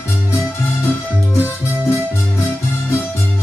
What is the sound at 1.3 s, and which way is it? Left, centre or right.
Music, left.